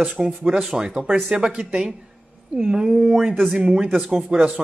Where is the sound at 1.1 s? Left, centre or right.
Right.